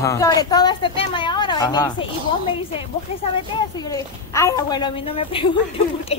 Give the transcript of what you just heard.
Sobre todo este tema de ahora. Y me dice, y vos me dice, ¿vos qué sabes de eso? Y yo le digo, ay, abuelo, a mí no me preguntes porque